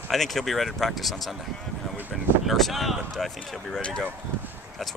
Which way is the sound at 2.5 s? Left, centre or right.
Centre.